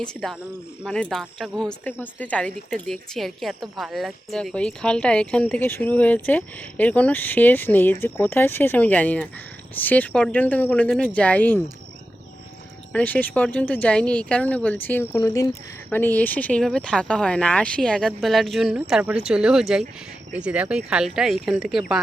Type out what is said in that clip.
দাঁত মানে দাঁতটা ঘষতে ঘষতে চারিদিকটা দেখছি আর কি, এত ভালো লাগছে। দেখো এই খালটা এখান থেকে শুরু হয়েছে, এর কোনো শেষ নেই। এর যে কোথায় শেষ আমি জানি না, শেষ পর্যন্ত আমি কোনোদিনও যাইনি, মানে শেষ পর্যন্ত যাইনি এই কারণে বলছি, আমি কোনোদিন মানে এসে সেইভাবে থাকা হয় না, আসি এক আধ বেলার জন্য, তারপরে চলেও যাই। এই যে দেখো এই খালটা এখান থেকে।